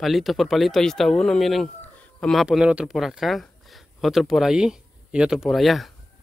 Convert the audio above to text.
Palitos por palitos, ahí está uno, miren. Vamos a poner otro por acá, otro por ahí y otro por allá.